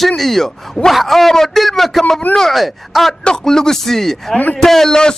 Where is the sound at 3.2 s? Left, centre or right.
Centre.